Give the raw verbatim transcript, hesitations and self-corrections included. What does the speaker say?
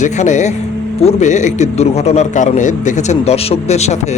যেখানে পূর্বে একটি দুর্ঘটনার কারণে দেখেছেন দর্শকদের সাথে।